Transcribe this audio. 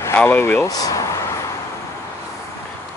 Alloy wheels.